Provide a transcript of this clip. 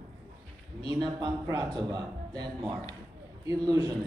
Nina Pankratova, Denmark, illusionist.